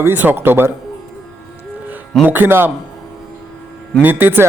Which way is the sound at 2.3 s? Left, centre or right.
Right.